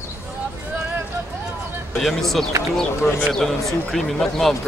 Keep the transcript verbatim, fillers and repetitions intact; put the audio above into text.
Jemi sot këtu për me denoncu krimin më të madh.